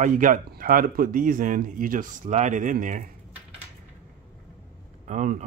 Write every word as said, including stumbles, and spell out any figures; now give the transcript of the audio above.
How you got how to put these in, you just slide it in there. I don't,